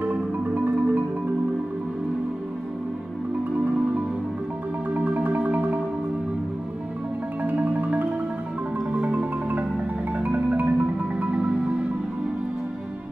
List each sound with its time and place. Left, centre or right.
0.1 s marimba: right
4.9 s marimba: right
7.4 s marimba: right